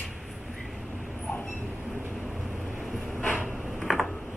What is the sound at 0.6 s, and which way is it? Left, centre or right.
Vehicle, centre.